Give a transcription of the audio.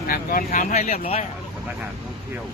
สหกรณ์ทำให้เรียบร้อย สำนักงานท่องเที่ยว